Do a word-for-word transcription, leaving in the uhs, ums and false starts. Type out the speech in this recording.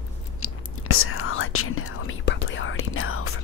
So I'll let you know. I mean, you probably already know from